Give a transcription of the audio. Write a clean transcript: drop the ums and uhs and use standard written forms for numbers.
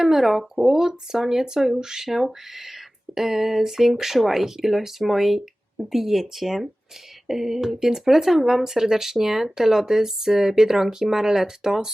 Tym roku co nieco już się zwiększyła ich ilość w mojej diecie. Więc polecam Wam serdecznie te lody z Biedronki Marletto.